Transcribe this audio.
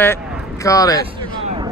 Caught it.